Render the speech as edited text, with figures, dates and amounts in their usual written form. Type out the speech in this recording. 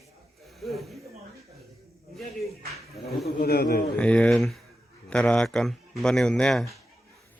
Iyen tara ekkan baneyonne ai.